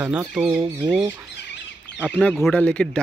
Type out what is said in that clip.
ना, तो वो अपना घोड़ा लेके।